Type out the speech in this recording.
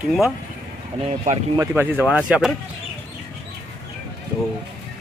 પાર્કિંગમાં અને પાર્કિંગમાંથી પાછી જવાના છે આપણે. તો.